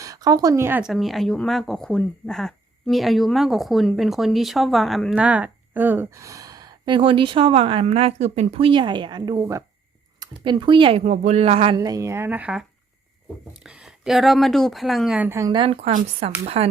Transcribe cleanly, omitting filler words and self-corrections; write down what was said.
เขาคนนี้อาจจะมีอายุมากกว่าคุณนะคะ มีอายุมากกว่าคุณ เป็นคนที่ชอบวางอำนาจ เออ เป็นคนที่ชอบวางอำนาจคือเป็นผู้ใหญ่อะดูแบบ เป็นผู้ใหญ่หัวโบราณอะไรเงี้ยนะคะ เดี๋ยวเรามาดูพลังงานทางด้านความสัมพันธ์